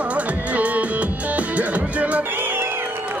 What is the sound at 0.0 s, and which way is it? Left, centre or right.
Music, right.